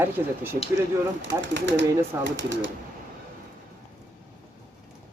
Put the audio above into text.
Herkese teşekkür ediyorum. Herkesin emeğine sağlık diliyorum.